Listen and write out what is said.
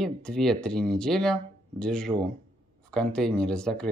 И 2-3 недели держу в контейнере с закрытой.